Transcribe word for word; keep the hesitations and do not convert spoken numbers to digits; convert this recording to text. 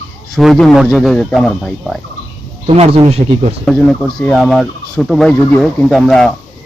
শহীদের মর্যাদা যাতে আমার ভাই পায়। তোমার জন্য সে কি করছে? আমার জন্য করছে আমার ছোট ভাই যদিও, কিন্তু আমরা।